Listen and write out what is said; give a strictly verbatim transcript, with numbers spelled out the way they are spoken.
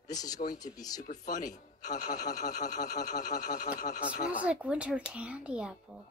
This is going to be super funny. Ha ha ha ha ha ha ha ha ha ha ha ha ha ha. Smells like winter candy apple.